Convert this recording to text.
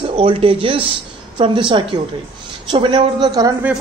Voltages from the circuitry. So whenever the current wave